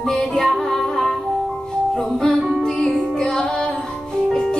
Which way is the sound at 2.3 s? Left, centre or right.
Centre.